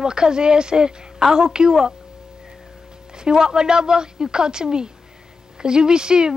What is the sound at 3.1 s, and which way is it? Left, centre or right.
Speech, right.